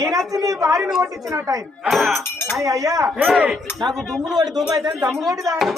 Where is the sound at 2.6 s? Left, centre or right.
Right.